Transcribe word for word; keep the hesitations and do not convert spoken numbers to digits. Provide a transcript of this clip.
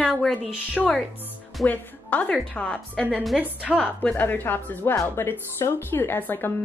Now wear these shorts with other tops and then this top with other tops as well, but it's so cute as like a